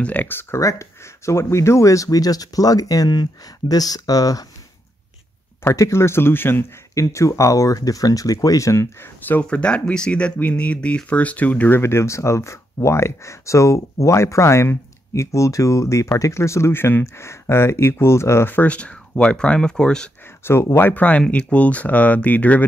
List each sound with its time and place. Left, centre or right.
0.0 s speech: left
0.6 s speech: left
5.8 s speech: left
7.0 s speech: left
9.2 s speech: left
11.8 s speech: left
18.5 s speech: left
20.7 s speech: left